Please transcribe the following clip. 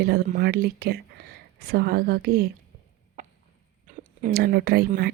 ಅದು ಮಾಡಲಿಕ್ಕೆ. ಸೊ ಹಾಗಾಗಿ ನಾನು ಟ್ರೈ.